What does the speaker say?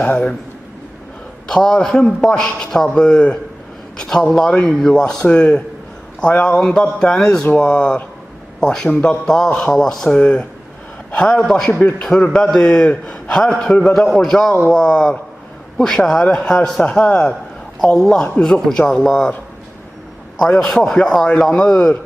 Şəhərim. Tarixin baş kitabı, kitabların yuvası, ayağında dəniz var, başında dağ havası. Hər daşı bir türbədir, hər türbədə ocaq var. Bu şəhəri hər səhər Allah üzü qucaqlar. Ayasofya aylanır.